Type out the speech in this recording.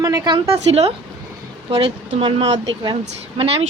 মানে কান্তা ছিল, পরে তোমার মা অর্ধেক রাঁধছে, মানে আমি।